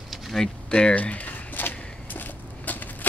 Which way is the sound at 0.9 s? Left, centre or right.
Left.